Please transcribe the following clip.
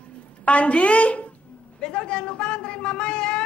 Panji, besok jangan lupa nganterin Mama ya.